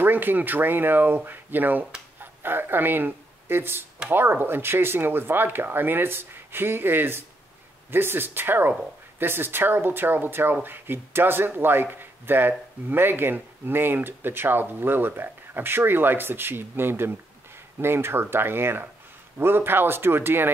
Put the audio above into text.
Drinking Drano, you know, I mean, it's horrible. And chasing it with vodka. I mean, this is terrible. This is terrible, terrible, terrible. He doesn't like that Meghan named the child Lilibet. I'm sure he likes that she named her Diana. Will the palace do a DNA